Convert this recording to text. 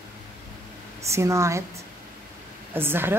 صناعة الزهرة.